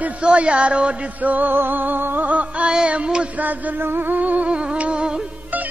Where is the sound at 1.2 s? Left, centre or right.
Right.